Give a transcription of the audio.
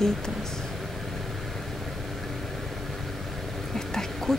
Esta escucha.